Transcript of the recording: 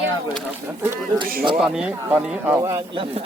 แล้วตอนนี้เอา